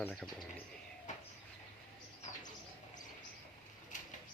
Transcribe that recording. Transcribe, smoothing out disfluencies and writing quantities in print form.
นะครับองค์นี้